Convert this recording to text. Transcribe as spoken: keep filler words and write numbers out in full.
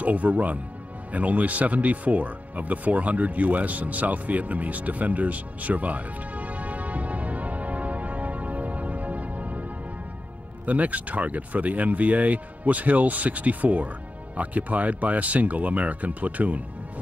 Overrun, and only seventy-four of the four hundred U S and South Vietnamese defenders survived. The next target for the N V A was Hill sixty-four, occupied by a single American platoon.